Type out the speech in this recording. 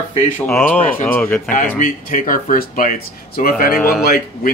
Facial expressions as we take our first bites. So if anyone like